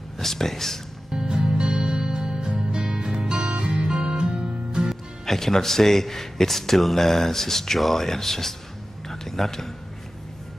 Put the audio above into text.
A space. I cannot say it's stillness, it's joy, and it's just nothing, nothing.